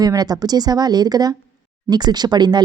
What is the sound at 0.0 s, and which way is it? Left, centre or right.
Speech, right.